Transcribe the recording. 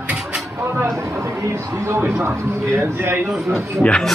Oh, no, I think he's always nice. Yeah, he's always nice. Yes.